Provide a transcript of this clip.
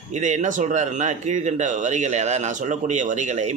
இதை என்ன சொல்கிறாருன்னா, கீழ்கண்ட வரிகளை, அதாவது நான் சொல்லக்கூடிய வரிகளை